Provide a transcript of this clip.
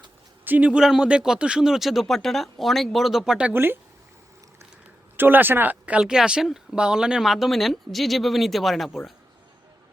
চিনিগুড়ার মধ্যে কত সুন্দর হচ্ছে দোপাট্টাটা, অনেক বড় দোপাট্টাগুলি। চলে আসেন, কালকে আসেন বা অনলাইনের মাধ্যমে নেন, যে যেভাবে নিতে পারেন আপনারা।